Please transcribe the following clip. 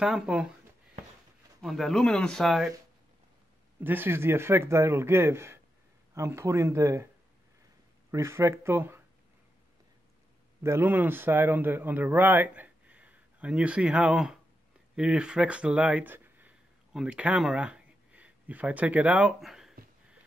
Example, on the aluminum side, this is the effect that it will give. I'm putting the reflector, the aluminum side on the right, and you see how it reflects the light on the camera. If I take it out,